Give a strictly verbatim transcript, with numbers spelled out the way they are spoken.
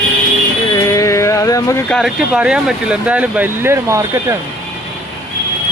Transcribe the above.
ഏ, അത് നമുക്ക് കറക്റ്റ് പറയാൻ പറ്റില്ല. എന്തായാലും വലിയൊരു മാർക്കറ്റാണ്.